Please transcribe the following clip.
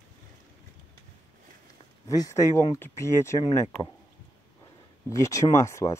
Wy z tej łąki pijecie mleko. Jecie masła.